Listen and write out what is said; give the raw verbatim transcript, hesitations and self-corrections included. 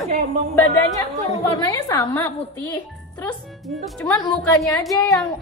Badannya tuh warnanya sama putih. Terus cuman mukanya aja yang.